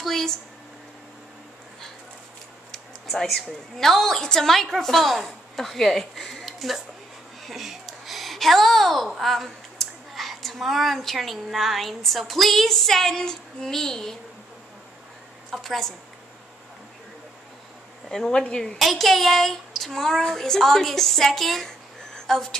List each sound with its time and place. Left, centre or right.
0.0 s speech: centre
2.7 s a woman's voice: centre
7.4 s a sound: centre
9.1 s a woman's voice: centre
15.5 s a woman's voice: centre
18.0 s speech: centre